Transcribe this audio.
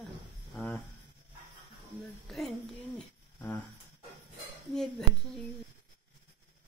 हाँ। हाँ। मेरी भतीजी।